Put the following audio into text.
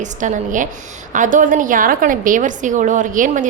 ಇಷ್ಟ ನನಗೆ. ಅದು ಅಲ್ಲದೆ ಯಾರೋ ಕಣೆ ಬೇವರ್ಸಿಗಳು, ಅವ್ರಿಗೆ ಏನು ಬಂದಿದೆ.